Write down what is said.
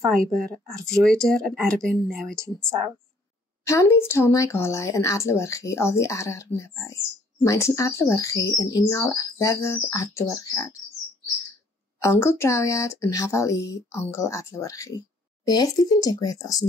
Ffibr a'r frwydr yn erbyn newid hinsawdd. Pan fydd tonnau golau yn adlewyrchu oddi ar arwynebau, maent yn adlewyrchu yn unol â'r ddeddf adlewyrchiad. Ongl drawiad yn hafal i ongl adlewyrchu. Beth fydd yn digwydd os